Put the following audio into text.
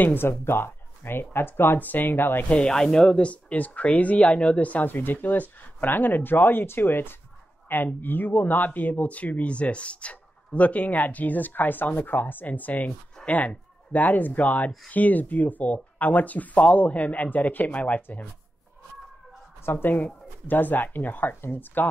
Things of God, right? That's God saying that, like, hey, I know this is crazy. I know this sounds ridiculous, but I'm going to draw you to it, and you will not be able to resist looking at Jesus Christ on the cross and saying, man, that is God. He is beautiful. I want to follow him and dedicate my life to him. Something does that in your heart, and it's God.